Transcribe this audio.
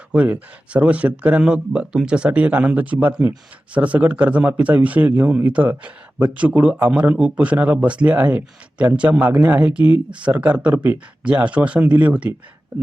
होय, सर्व शेतकऱ्यांना तुमच्यासाठी एक आनंदाची बातमी. सरसकट कर्जमाफीचा विषय घेऊन इथं बच्चू कडू आमरण उपोषणाला बसले आहे. त्यांच्या मागण्या आहे की सरकारतर्फे जे आश्वासन दिले होते.